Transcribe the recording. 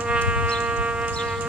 (no speech)